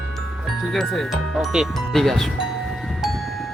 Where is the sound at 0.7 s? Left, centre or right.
Centre.